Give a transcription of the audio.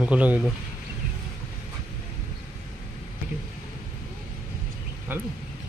को लगे दो।